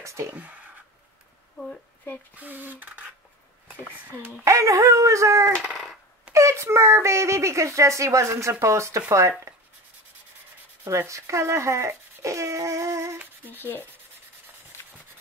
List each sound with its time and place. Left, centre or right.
0.0 s speech: right
0.3 s speech: right
2.3 s speech: right
4.5 s a woman's voice: right
10.9 s a woman's voice: right
13.2 s speech: right
13.6 s sanding: left